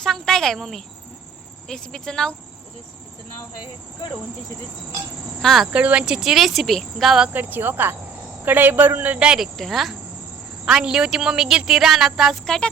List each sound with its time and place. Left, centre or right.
0.0 s cricket: centre
1.6 s speech: centre
5.4 s speech: centre
5.7 s a woman's voice: centre
7.3 s a man's voice: right
9.4 s a woman's voice: centre